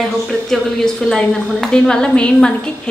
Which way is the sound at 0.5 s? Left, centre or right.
Centre.